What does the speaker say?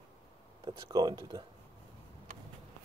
That's going to the.